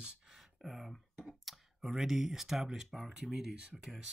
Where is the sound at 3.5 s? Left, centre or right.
Right.